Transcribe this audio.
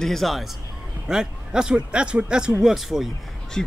his eyes, right? That's what works for you. So you